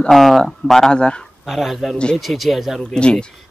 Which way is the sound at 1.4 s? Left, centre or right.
Centre.